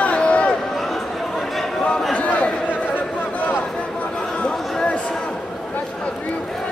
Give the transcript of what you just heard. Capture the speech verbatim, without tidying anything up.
Calma, gente. Não deixa.